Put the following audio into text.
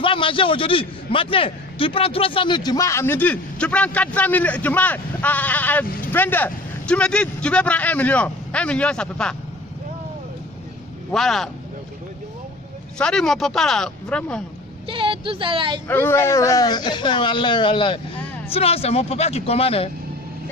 Vas manger aujourd'hui, matin, tu prends 300 000, tu manges à midi, tu prends 400 000, tu manges à 20 heures. Tu me dis, tu veux prendre 1 million. 1 million, ça ne peut pas. Voilà. Ça dit mon papa là, vraiment. Tout ça là. Ouais. Sinon, c'est mon papa qui commande. Hein.